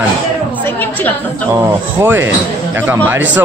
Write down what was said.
생김치 같다, 좀. 허해. 약간 맛있어.